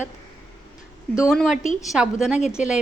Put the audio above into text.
2 वाटी साबुदाणा घेतलेला आहे.